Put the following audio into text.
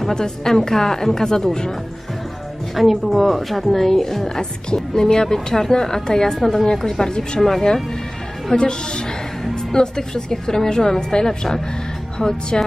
Chyba to jest MK za duża, a nie było żadnej eski. No miała być czarna, a ta jasna do mnie jakoś bardziej przemawia. Chociaż no z tych wszystkich, które mierzyłam, jest najlepsza. Chociaż.